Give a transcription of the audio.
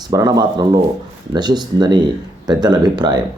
స్మరణ మాత్రంలో నశిస్తుందని పెద్దల అభిప్రాయం.